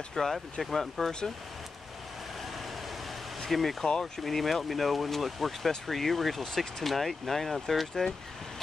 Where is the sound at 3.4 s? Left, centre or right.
Centre.